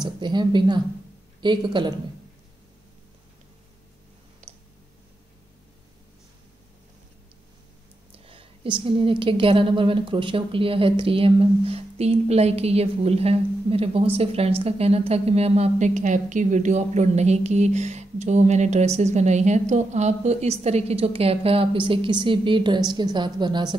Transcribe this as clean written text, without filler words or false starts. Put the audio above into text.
सकते हैं बिना एक कलर में। इसके लिए देखिए 11 नंबर मैंने क्रोशिया हुक लिया है, 3 mm 3 प्लाई की ये वूल है। मेरे बहुत से फ्रेंड्स का कहना था कि मैम आपने कैप की वीडियो अपलोड नहीं की जो मैंने ड्रेसेस बनाई हैं, तो आप इस तरह की जो कैप है आप इसे किसी भी ड्रेस के साथ बना सकते।